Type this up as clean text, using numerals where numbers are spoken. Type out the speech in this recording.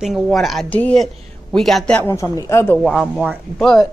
Thing of water I did. We got that one from the other Walmart, but